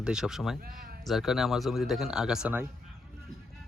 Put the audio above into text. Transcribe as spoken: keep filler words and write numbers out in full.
দিই সবসময়, যার কারণে আমার জমিতে দেখেন আগাছা নাই।